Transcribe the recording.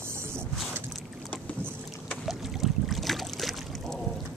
(no speech)